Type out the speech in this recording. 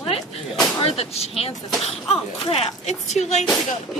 What are the chances? Oh crap, it's too late to go.